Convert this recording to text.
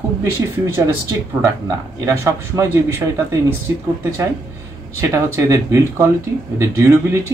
খুব বেশি futuristic product না। এরা সবসময় যে বিষয়টাতে নিশ্চিত করতে চায় সেটা হচ্ছে এদের বিল্ড কোয়ালিটি, এদের ডিউরেবিলিটি।